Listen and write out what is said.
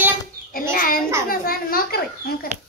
എല്ലാം എന്താ സാധനം നോക്കറി നോക്കറി.